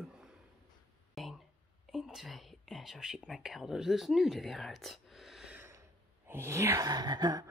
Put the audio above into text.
1, 1, 2. En zo ziet mijn kelder dus nu er weer uit. Ja.